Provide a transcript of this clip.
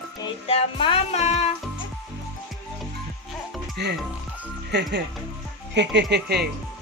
এইটা মামা।